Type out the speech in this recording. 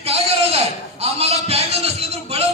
काय गरज आहे? आम्हाला प्यायचं नसलं तर बळच.